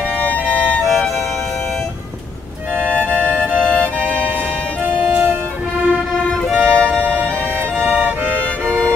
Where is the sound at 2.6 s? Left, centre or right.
Right.